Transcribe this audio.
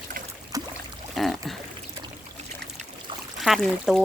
1,000 ตั